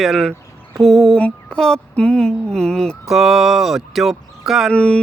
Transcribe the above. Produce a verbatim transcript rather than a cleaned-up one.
ยนภูมิภพ ก็จบกัน